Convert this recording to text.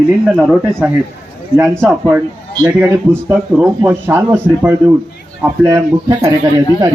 मिलिंद नरोटे साहेब यांचं आपण या ठिकाणी पुस्तक, रोप व शाल व श्रीफळ देऊन आपल्या मुख्य कार्यकारी अधिकारी.